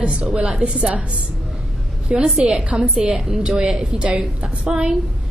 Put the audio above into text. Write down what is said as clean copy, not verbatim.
Pedestal. We're like, this is us. If you want to see it, come and see it and enjoy it. If you don't, that's fine.